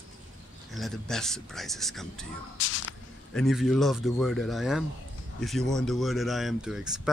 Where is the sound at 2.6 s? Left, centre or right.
Left.